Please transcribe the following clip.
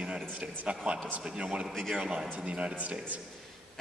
United States. Not Qantas, but one of the big airlines in the United States.